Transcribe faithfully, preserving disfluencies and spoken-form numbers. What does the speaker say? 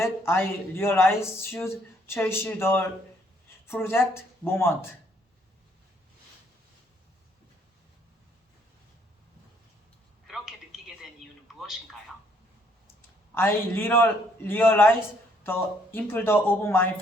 That I realized should cherish the present moment. 그렇게 느끼게 된 이유는 무엇인가요? I real- realize the importance of my.